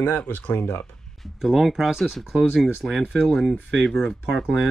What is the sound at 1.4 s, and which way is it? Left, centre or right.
Speech, centre.